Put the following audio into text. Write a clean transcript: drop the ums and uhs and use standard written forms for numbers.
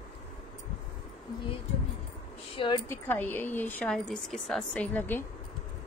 ये जो मैंने शर्ट दिखाई है ये शायद इसके साथ सही लगे।